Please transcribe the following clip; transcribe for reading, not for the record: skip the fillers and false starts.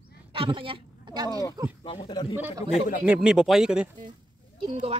กล้ามมันเนี่ย กล้ามนี่ ลองหมดแต่แล้วนี่ นี่บ่ปล่อยอีกก็ดิ กินก็วะ